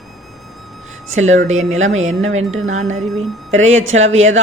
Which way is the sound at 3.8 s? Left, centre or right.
Right.